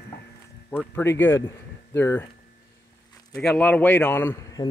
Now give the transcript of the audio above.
Work pretty good. They got a lot of weight on them, and